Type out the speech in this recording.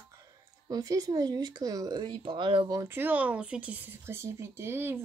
Mon fils Majus, il part à l'aventure, ensuite il s'est précipité, il